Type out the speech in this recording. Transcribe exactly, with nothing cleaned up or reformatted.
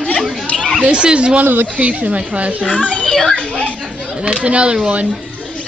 This is one of the creeps in my classroom. And that's another one.